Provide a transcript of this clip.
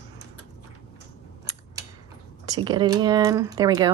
To get it in. There we go.